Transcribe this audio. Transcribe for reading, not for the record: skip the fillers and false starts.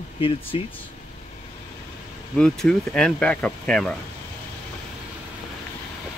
Heated seats, Bluetooth, and backup camera.